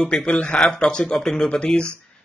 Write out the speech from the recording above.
People have toxic optic neuropathies?